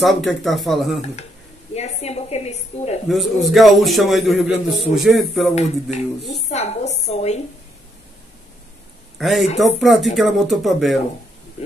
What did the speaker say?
Sabe o que é que tá falando? E assim é porque mistura. Os gaúchos aí do Rio Grande do Sul. Gente, pelo amor de Deus. Um sabor só, hein? É, então o pratinho que ela botou pra Belo.